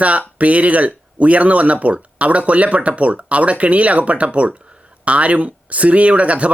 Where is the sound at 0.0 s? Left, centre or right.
Right.